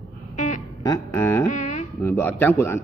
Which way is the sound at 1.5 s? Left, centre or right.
Left.